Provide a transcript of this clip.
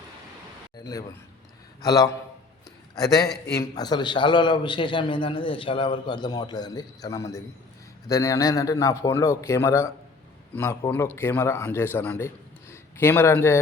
Hello, అయితే ఈ అసలు శాలువాల విశేషం ఏందనేది చాలా వరకు అర్థం అవ్వట్లేదండి చాలామందికి. అయితే నేను ఏంటంటే నా ఫోన్లో కెమెరా ఆన్ చేశానండి. Camera on.